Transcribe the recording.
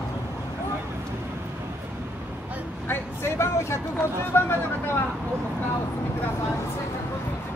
はい、整番号150番までの方は、お進みください。